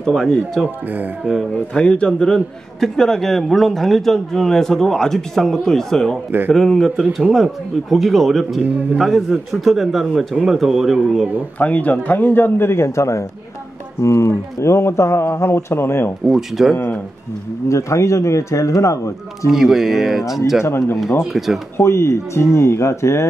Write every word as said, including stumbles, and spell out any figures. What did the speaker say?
또 많이 있죠. 네. 예, 당일전들은 특별하게, 물론 당일전 중에서도 아주 비싼 것도 있어요. 네. 그런 것들은 정말 보기가 어렵지. 음. 땅에서 출토된다는 건 정말 더 어려운 거고. 당의전, 당의전들이 괜찮아요. 음, 이런 것도 한 오천 원 해요. 오, 진짜요? 예. 이제 당의전 중에 제일 흔하고, 진이. 이거 예, 예, 한 진짜. 이천 원 정도. 그죠. 호이, 진이가 제일.